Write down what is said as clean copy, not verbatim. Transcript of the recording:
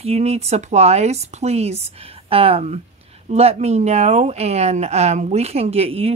You need supplies, please let me know, and we can get you